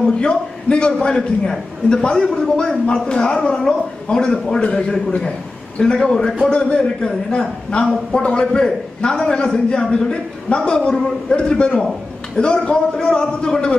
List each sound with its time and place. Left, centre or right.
0.2 s a man's voice: centre
5.9 s a man's voice: centre